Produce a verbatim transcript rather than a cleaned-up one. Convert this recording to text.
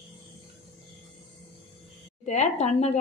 ತಣ್ಣಗ.